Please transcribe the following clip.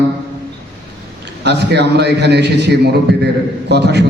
আজকে আমরা এখানে এসেছি মুরব্বীদের কথা।